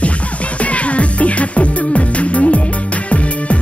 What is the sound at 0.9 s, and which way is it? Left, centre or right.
Music, left.